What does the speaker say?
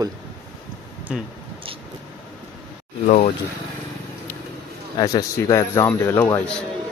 लो जी, SSC का exam दे लो guys.